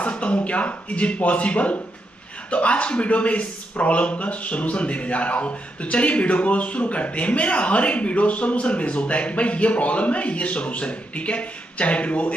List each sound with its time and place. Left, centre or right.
0.0 s a man's voice: left